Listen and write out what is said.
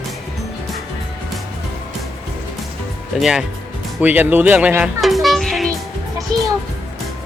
เป็นไง คุยกันรู้เรื่องไหมคะ と一緒に写真を。